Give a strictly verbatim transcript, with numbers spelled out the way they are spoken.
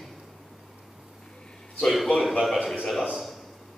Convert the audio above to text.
So you call it third-party resellers.